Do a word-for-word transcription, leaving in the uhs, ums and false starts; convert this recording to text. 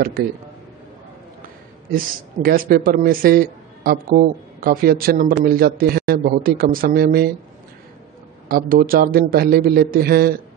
करके। इस gas paper में से आपको काफ़ी अच्छे नंबर मिल जाते हैं बहुत ही कम समय में। आप दो चार दिन पहले भी लेते हैं।